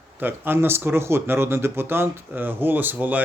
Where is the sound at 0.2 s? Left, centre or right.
Right.